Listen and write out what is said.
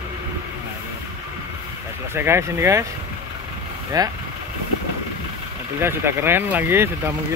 Nah, ini sudah selesai guys ini guys. Ya. Mobilnya sudah keren lagi, sudah mengkilap.